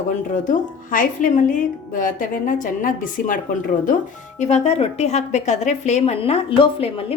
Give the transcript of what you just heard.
ತೊಗೊಂಡಿರೋದು. High ಫ್ಲೇಮಲ್ಲಿ ತವೆನ ಚೆನ್ನಾಗಿ ಬಿಸಿ ಮಾಡ್ಕೊಂಡಿರೋದು. ಇವಾಗ ರೊಟ್ಟಿ ಹಾಕಬೇಕಾದ್ರೆ ಫ್ಲೇಮನ್ನು ಲೋ ಫ್ಲೇಮಲ್ಲಿ.